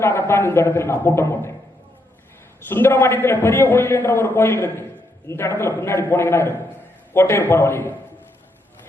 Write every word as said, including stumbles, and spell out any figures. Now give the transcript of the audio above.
தான் இந்த இடத்துல நான் கூட்டம் போட்டேன். சுந்தரமாடியத்தில் பெரிய கோயில் என்ற ஒரு கோயில் இருக்கு. இந்த இடத்துல பின்னாடி போனீங்கன்னா இருக்கும், கோட்டையூர் போற வழியில.